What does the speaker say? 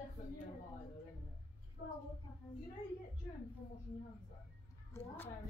Definitely a lie though, isn't it? Well, what happened? Do you know you get germs from washing your hands though? What?